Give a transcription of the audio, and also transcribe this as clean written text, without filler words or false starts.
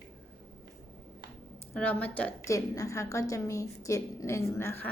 เรามาเจาะ7นะคะ ก็จะมี 7 1 นะคะ